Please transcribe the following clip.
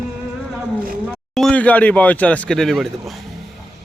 দুই গাড়ি বাউচার আজকে ডেলিভারি দেবো।